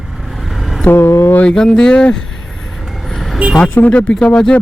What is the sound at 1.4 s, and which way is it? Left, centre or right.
Speech, centre.